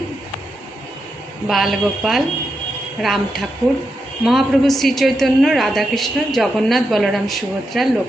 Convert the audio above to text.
Balgopal, Ram Thakur, Mahaprabhu Shri Chaitanya, Radhakrishna, Jagannath, Balaram, Subhadra, লোক।